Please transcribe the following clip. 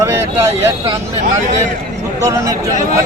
একটা অ্যাক্ট আনলেন নারীদের উত্তরণের জন্য।